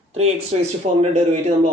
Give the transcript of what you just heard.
Three X raise to ഫോറിന്റെ derivative നമ്മൾ.